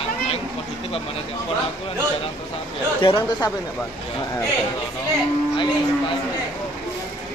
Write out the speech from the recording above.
Paling positif amane nek pon aku kan jarang tersapi. Jarang tersapi nek, Pak. Heeh. Paling.